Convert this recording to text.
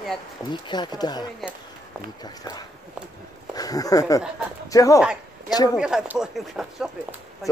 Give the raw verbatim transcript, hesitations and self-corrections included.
Никогда. Никогда. Чего? Так, я Чего? Робила половину красови.